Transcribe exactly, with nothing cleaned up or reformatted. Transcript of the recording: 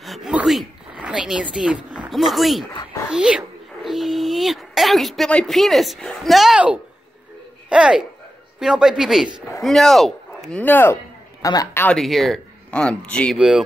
McQueen! Lightning Steve! McQueen! Yeah! Yeah! Ow, you bit my penis! No! Hey! We don't bite peepees! No! No! I'm out of here. I'm Jibu.